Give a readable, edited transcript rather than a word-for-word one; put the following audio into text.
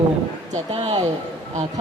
จะได้